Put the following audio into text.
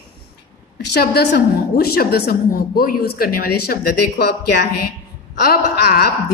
शब्द समूह, उस शब्द समूह को यूज करने वाले शब्द देखो अब क्या है। अब आप।